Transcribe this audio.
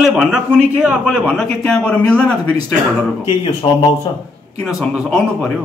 भनेर कुनै के अर्कोले भनेर के त्यहाँ गएर मिल्दैन त फेरि स्टेक होल्डरहरूको। के यो सम्भव छ? किन सम्भव? आउनु पर्यो।